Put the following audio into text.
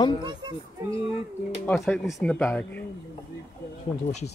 I'll take this in the bag. Just want to wash his.